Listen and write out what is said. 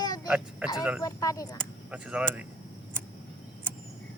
আচ্ছা আচ্ছা, জ্বালাই। একবার পারি না। আচ্ছা, জ্বালাই দিই।